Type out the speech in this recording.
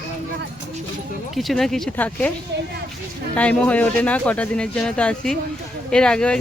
কিছু না কিছু থাকে, টাইমও হয়ে ওঠে না, কটা দিনের জন্য তো আসি। এর আগেও।